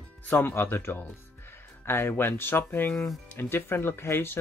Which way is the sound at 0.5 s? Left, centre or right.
Left.